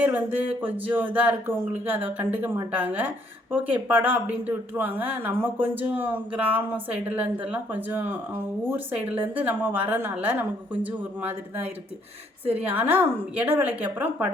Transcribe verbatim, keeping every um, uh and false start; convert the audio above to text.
வந்து கொஞ்சம் இதாக இருக்கவங்களுக்கு அதை கண்டுக்க மாட்டாங்க. ஓகே படம் அப்படின்ட்டு விட்டுருவாங்க. நம்ம கொஞ்சம் கிராம சைடில் இருந்தெல்லாம் கொஞ்சம் ஊர் சைடுலேருந்து நம்ம வரனால நமக்கு கொஞ்சம் ஒரு மாதிரி தான் இருக்குது. சரி, ஆனால் இடைவேளைக்கு அப்புறம் படம்.